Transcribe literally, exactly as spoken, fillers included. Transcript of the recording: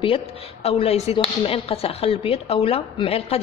أبيض، اولا يزيد واحد المعلقة تاع خل أبيض، اولا معلقه.